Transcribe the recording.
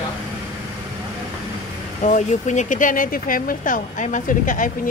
Oh, you punya kedai nanti famous tau. I masuk dekat I punya.